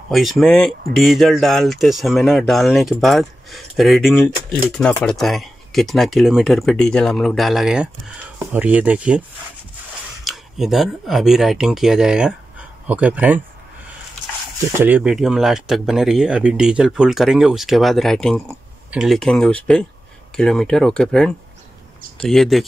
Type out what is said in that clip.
और इसमें डीजल डालते समय ना, डालने के बाद रीडिंग लिखना पड़ता है कितना किलोमीटर पे डीजल हम लोग डाला गया। और ये देखिए इधर अभी राइटिंग किया जाएगा। ओके फ्रेंड, तो चलिए वीडियो में लास्ट तक बने रहिए। अभी डीजल फुल करेंगे, उसके बाद राइटिंग लिखेंगे उस पर kilometre. Okay friend, तो ये देखिए।